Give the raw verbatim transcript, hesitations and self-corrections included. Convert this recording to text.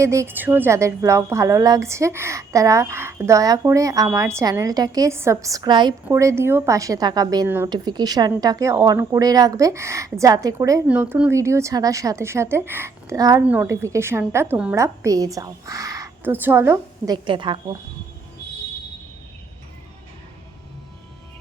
দেখছো, যাদের ব্লগ ভালো লাগছে, তারা দয়া করে আমার চ্যানেলটাকে সাবস্ক্রাইব করে দিও, পাশে থাকা বেল নোটিফিকেশানটাকে অন করে রাখবে, যাতে করে নতুন ভিডিও ছাড়ার সাথে সাথে তার নোটিফিকেশানটা তোমরা পেয়ে যাও। তো চলো দেখতে থাকো।